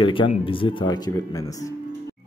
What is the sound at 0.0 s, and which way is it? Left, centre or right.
A man's voice, centre.